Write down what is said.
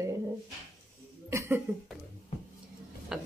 हैं। अब।